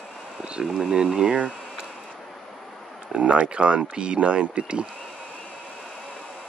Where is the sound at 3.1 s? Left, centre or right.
Right.